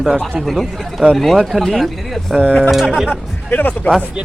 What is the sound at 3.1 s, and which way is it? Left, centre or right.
Speech, left.